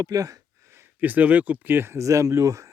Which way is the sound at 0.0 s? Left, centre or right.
Right.